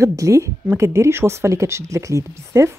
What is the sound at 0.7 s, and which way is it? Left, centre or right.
Speech, right.